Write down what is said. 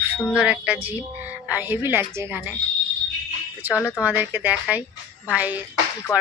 সুন্দর একটা ঝিল আর হেভি লাগছে এখানে। তো চলো তোমাদেরকে দেখাই ভাই কি করা।